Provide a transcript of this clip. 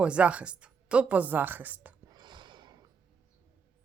Ой, захист. Тупо захист.